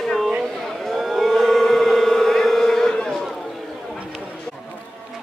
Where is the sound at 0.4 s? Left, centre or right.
Centre.